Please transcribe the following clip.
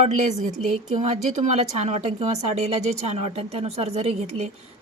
लेस घेतली किंवा जे तुम्हाला छान वाटेल किंवा साडीला जे छान वाटेल त्यानुसार जरी घेतले.